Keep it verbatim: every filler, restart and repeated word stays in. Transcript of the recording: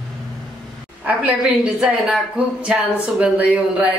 आपल्या भेंडीचा आहे ना खूप छान सुगंध येऊन राहिला.